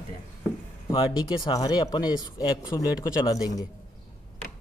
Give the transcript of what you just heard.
फाड़ी के सहारे अपन इस एक्सो ब्लेड को चला देंगे।